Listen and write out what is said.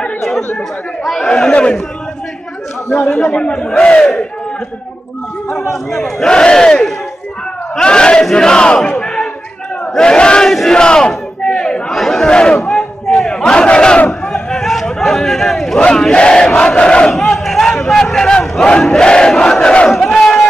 ಮುಂದೆ ಬನ್ನಿ.